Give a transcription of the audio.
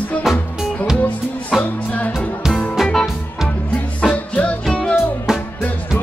Cost you some time. The priest said, Judge, you know that's.